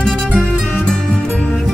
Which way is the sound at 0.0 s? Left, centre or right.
Centre.